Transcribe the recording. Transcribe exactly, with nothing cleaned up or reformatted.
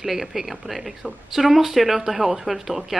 Lägga pengar på det liksom. Så då måste jag låta håret självtorka.